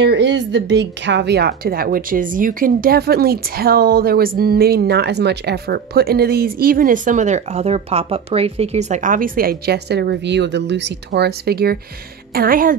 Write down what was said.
There is the big caveat to that, which is you can definitely tell there was maybe not as much effort put into these, even as some of their other pop-up parade figures. Like, obviously, I just did a review of the Lucy Taurus figure, and I had